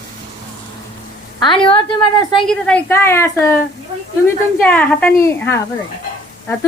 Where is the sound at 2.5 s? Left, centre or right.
Centre.